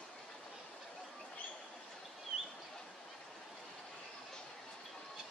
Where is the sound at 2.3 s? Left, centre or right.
Right.